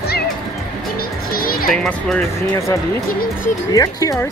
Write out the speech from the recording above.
De mentira. Tem umas florzinhas ali. De mentirinha. E aqui, ó, o